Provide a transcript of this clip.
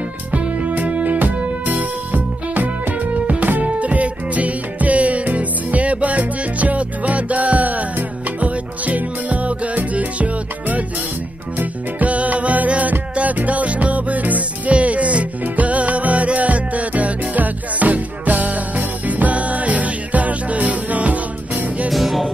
Третий день с неба течет вода, очень много течет воды. Говорят, так должно быть здесь, говорят, это как всегда. Знаешь, каждую ночь я вижу.